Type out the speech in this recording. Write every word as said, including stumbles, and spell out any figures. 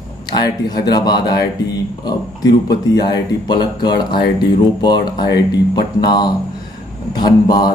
I I T Hyderabad, I I T Tirupati, I I T Palakkad, I I T Ropar, I I T Patna, Dhanbad.